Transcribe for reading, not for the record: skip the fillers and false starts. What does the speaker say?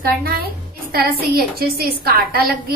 करना है। इस तरह से ये अच्छे से इसका आटा लग गया।